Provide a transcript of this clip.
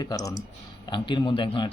কারণ আংটির মধ্যে এক ধরনের।